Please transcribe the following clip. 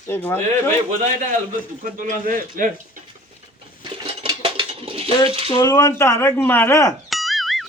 એક વાત એ ભાઈ, બધા એટલે બધું દુઃખ જ બોલવાનું છે. લે. એ તોલવાન તારક મારે.